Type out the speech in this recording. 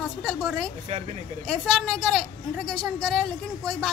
Hospital बोल रही। FIR भी नहीं करे। एफआईआर नहीं करे, इंटरोगेशन करे, लेकिन कोई बात।